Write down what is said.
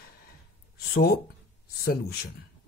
Soap solution.